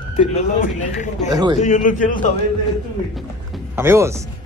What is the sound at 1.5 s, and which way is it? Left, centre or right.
Speech, left.